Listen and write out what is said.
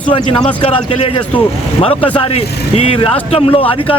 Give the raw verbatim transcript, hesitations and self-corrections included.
వంచి నమస్కారాలు తెలియజేస్తూ, మరొకసారి ఈ రాష్ట్రంలో అధికార.